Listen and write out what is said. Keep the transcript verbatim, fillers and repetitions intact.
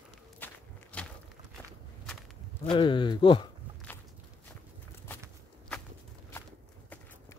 아이고.